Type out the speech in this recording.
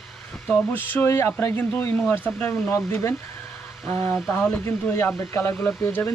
তো অবশ্যই আপনারা কিন্তু ইমো হোয়াটসঅ্যাপটা নক দিবেন, তাহলে কিন্তু এই আপডেট কালারগুলো পেয়ে যাবেন।